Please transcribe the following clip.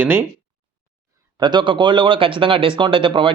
ప్రతి ఒక్క కోడిలో కూడా ఖచ్చితంగా డిస్కౌంట్ అయితే ప్రొవైడ్.